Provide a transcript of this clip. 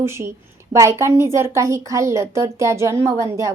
दिवशी बायकांनी जर काही खाल्लं तर त्या जन्मवंध्या.